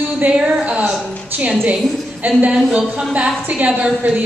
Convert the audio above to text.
Their chanting, and then we'll come back together for the